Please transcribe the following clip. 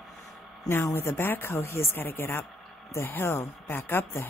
Now with the backhoe, he's got to get up the hill, back up the